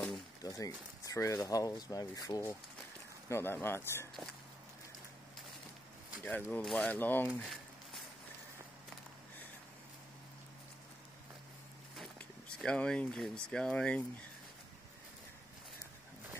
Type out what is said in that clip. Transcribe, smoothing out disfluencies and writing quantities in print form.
On, I think, 3 of the holes, maybe 4, not that much. Goes all the way along. Keeps going, keeps going.